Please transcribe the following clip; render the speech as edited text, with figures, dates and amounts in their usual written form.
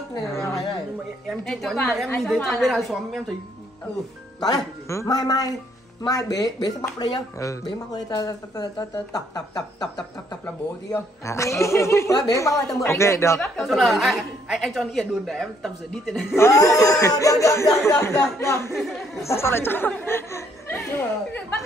Này. Nhưng mà em chưa có, nhưng mà em nhìn thấy thằng bên hàng xóm em thấy. Ừ. Có này, mai bế bế bóc đây nhá. Ừ. Bế bóc đây ta tập tập tập tập tập tập tập làm bố tí không? À. Bế bóc đây ta mượn. Ok được. Nói chung là anh cho nó đùn để em tập rửa đít này. Được. Sao lại cho? Bắt.